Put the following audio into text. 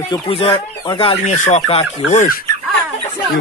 Eu pus uma galinha chocar aqui hoje. E